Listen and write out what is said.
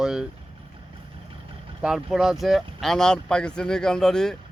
ওই তারপর আছে আনার পাকিস্তানি কান্ডারি।